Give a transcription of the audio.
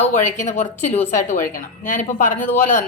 കുഴയ്ക്കുന്ന കുറച്ച് ലൂസായിട്ട് കുഴയ്ക്കണം. ഞാനിപ്പം പറഞ്ഞതുപോലെ തന്നെ.